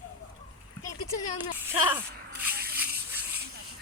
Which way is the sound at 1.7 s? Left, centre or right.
Centre.